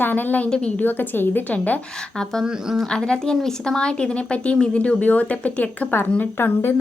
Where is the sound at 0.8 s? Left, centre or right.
Left.